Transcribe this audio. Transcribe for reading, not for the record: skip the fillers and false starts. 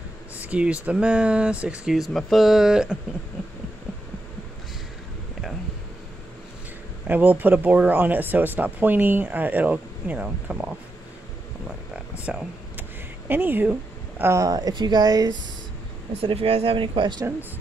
Excuse the mess. Excuse my foot. Yeah. I will put a border on it so it's not pointy. It'll, you know, come off like that. So, anywho, if you guys, I said if you guys have any questions,